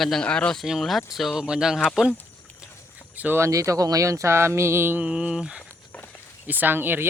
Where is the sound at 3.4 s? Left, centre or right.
Right.